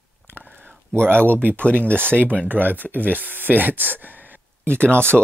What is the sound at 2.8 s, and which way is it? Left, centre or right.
Speech, right.